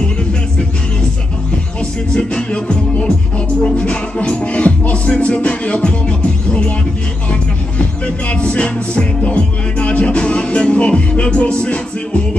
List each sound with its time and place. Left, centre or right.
2.1 s music: centre
8.3 s music: left